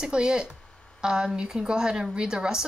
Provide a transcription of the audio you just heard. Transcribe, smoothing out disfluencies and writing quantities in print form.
Basically it. You can go ahead and read the rest